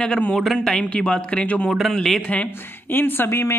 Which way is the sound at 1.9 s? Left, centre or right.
Centre.